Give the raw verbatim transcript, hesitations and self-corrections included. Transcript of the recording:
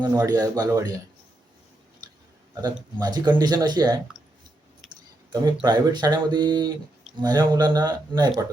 अंगणवाडी आहे, बालवाडी आहे. आता माझी कंडिशन अशी आहे का मी प्रायव्हेट शाळेमध्ये माझ्या मुलांना नाही पाठवत.